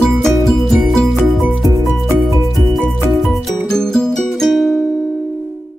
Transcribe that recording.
(no speech)